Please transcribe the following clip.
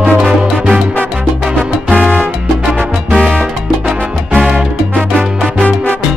(no speech)